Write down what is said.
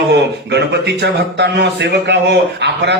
हो, गणपतीच्या भक्तांनो, सेवका हो, अपराध.